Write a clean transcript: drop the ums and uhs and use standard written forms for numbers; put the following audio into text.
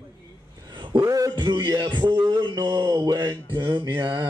Oduruyɛfo no wantumi.